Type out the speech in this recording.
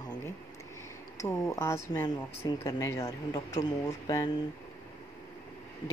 होंगे। तो आज मैं अनबॉक्सिंग करने जा रही हूँ डॉक्टर मोरपेन।